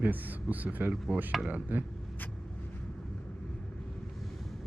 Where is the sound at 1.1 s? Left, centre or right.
Right.